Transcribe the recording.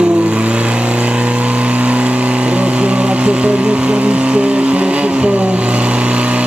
Rozdělovat se téměř na místě, kluky jsou.